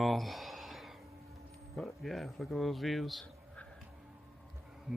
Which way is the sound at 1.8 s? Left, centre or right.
Centre.